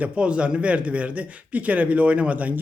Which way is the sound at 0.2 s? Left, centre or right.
Right.